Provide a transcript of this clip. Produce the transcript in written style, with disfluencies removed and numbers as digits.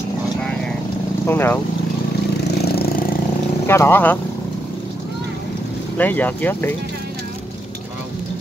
Con nào? Cá đỏ hả? Lấy vợt vớt đi.